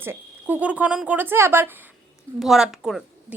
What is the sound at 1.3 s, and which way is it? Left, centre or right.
Speech, right.